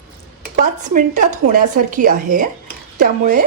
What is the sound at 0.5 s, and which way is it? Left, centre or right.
Speech, right.